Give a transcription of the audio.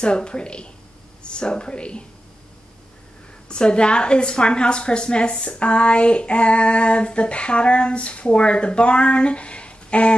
So pretty, so pretty. So that is Farmhouse Christmas. I have the patterns for the barn and